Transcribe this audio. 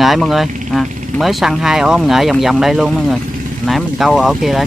Nghệ mọi người, mới săn hai ổ ong nghệ vòng vòng đây luôn mọi người. Nãy mình câu ổ kia rồi.